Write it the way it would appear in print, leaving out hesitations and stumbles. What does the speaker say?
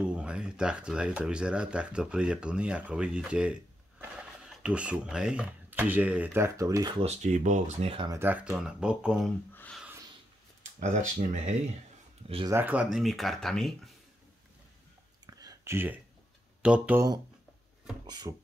Hej, takto, hej, to vyzerá, takto príde plný, ako vidíte, tu sú, hej. Čiže takto v rýchlosti box necháme takto na bokom a začneme, hej, že základnými kartami. Čiže toto sú